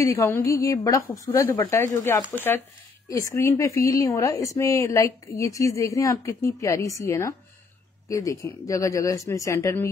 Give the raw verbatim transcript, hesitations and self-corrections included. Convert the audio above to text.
दिखाऊंगी। ये बड़ा खूबसूरत दुपट्टा है जो कि आपको शायद स्क्रीन पे फील नहीं हो रहा। इसमें लाइक ये चीज देख रहे हैं आप, कितनी प्यारी सी है ना। ये देखें जगह जगह इसमें सेंटर में।